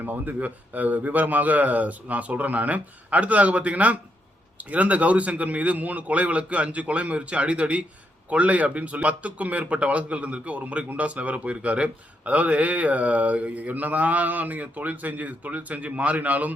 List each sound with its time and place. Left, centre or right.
0.0 s a man's voice: right